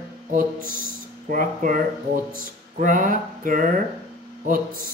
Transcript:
Oats, Quaker Oats, Quaker Oats.